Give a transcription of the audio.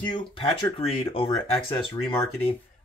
You, Patrick Reed over at XS Remarketing.